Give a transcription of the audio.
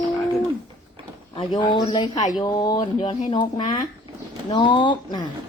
น โยนเลยค่ะ โยน โยนให้นกนะ นกน่ะ